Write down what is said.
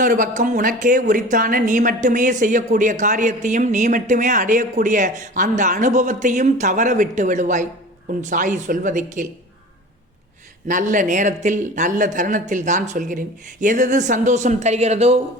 இன்னொரு பக்கம் உனக்கே உரித்தான நீ மட்டுமே செய்யக்கூடிய காரியத்தையும் நீ மட்டுமே அடையக்கூடிய அந்த அனுபவத்தையும் தவற விட்டு விடுவாய். உன் சாயி சொல்வதை கேள். நல்ல நேரத்தில் நல்ல தருணத்தில் தான் சொல்கிறேன். எது சந்தோஷம் தருகிறதோ.